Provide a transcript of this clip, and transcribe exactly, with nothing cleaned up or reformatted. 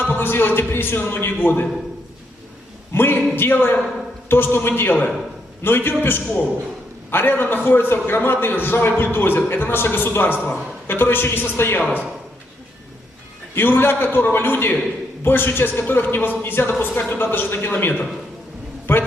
Погрузилась в депрессию на многие годы. Мы делаем то, что мы делаем, но идем пешком, а рядом находится громадный ржавый бульдозер. Это наше государство, которое еще не состоялось. И у руля которого люди, большую часть которых невоз- нельзя допускать туда даже на километр. Поэтому